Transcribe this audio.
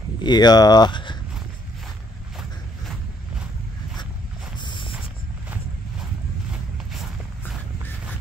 이야.